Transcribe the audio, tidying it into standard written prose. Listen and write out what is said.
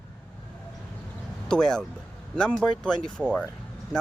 12, number 24,